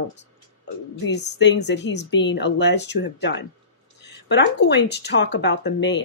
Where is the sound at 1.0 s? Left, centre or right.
Left.